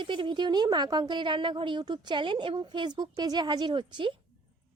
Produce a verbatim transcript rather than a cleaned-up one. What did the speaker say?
Video নিয়ে মা কঙ্কালী রান্নাঘর ইউটিউব চ্যানেল এবং ফেসবুক পেজে হাজির হচ্ছি।